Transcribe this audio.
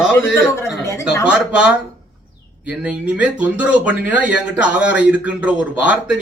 அதாவது பார்ப்பா, என்னை இனிமே தொந்தரவு பண்ணினா என்கிட்ட ஆதாரம் இருக்குன்ற ஒரு வார்த்தை.